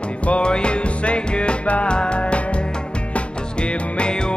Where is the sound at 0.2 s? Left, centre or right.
Left.